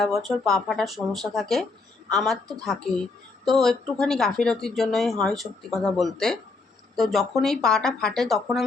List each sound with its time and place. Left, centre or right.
0.0 s speech: centre
3.4 s speech: centre